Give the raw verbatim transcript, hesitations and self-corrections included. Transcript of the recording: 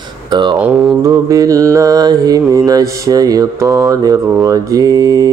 A'udzu billahi minasy syaithanir rajim.